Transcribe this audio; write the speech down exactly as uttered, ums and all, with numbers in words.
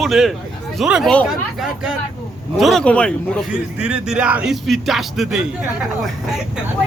রে জোরে গো, জোরে গো ভাই। ধীরে ধীরে স্পিডটা আসতে দে।